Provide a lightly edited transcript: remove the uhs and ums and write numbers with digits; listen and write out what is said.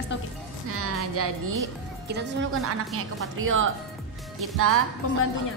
Oke. Nah, jadi kita tuh sebenarnya bukan anaknya Eko Patrio. Kita pembantunya.